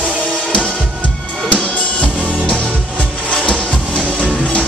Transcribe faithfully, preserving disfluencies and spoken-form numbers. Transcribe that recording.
(no speech)